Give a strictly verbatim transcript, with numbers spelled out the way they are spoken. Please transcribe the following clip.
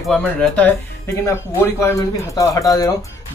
Requirement रहता है, लेकिन मैं आपको वो रिक्वायरमेंट भी हटा हटा दे रहा हूँ।